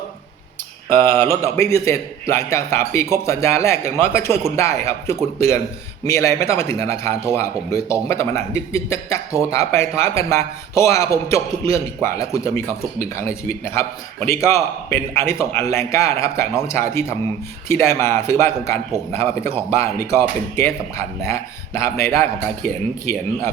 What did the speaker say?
ลดดอกเบี้ยพิเศษหลังจาก 3 ปีครบสัญญาแรกอย่างน้อยก็ช่วยคุณได้ครับช่วยคุณเตือน มีอะไรไม่ต้องไปถึงธนาคารโทรหาผมโดยตรงไม่ต้องมานั่งยึกยึกจักจักโทรถามไปถามกันมาโทรหาผมจบทุกเรื่องดีกว่า และคุณจะมีความสุขหนึ่งครั้งในชีวิตนะครับ วันนี้ก็เป็นอานิสงส์อันแรงกล้านะครับ จากน้องชายที่ได้มาซื้อบ้านโครงการผมนะครับมาเป็นเจ้าของบ้านวันนี้ก็เป็น guest สำคัญนะฮะนะครับ ในด้านของการเขียน